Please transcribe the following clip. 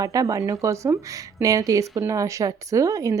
Bun కోసం నేను తీసుకున్న షర్ట్స్.